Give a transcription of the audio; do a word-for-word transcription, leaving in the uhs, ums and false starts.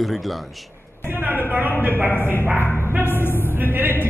Réglage. Si on a le ballon, ne balancez pas. Même si le terrain est